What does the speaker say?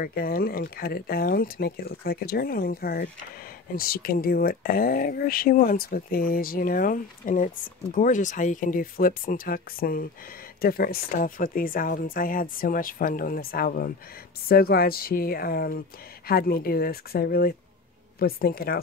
Again and cut it down to make it look like a journaling card. And she can do whatever she wants with these, you know? And it's gorgeous how you can do flips and tucks and different stuff with these albums. I had so much fun doing this album. I'm so glad she had me do this because I really was thinking.